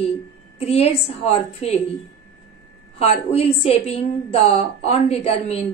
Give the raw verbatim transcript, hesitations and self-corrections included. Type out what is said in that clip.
Creates her field, her will shaping the undetermined.